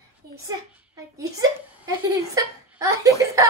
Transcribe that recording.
Isa, isa, isa, isa.